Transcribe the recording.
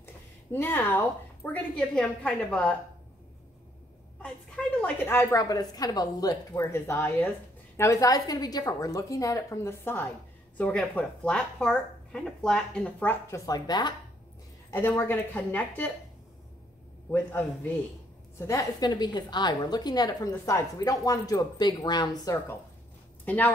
Now, we're going to give him kind of a, it's kind of like an eyebrow, but it's kind of a lift where his eye is. Now, his eye is going to be different. We're looking at it from the side. So we're going to put a flat part, kind of flat in the front, just like that. And then we're going to connect it with a V. So that is going to be his eye. We're looking at it from the side, so we don't want to do a big round circle. And now